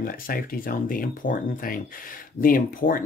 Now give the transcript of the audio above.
That safety zone, the important thing. The important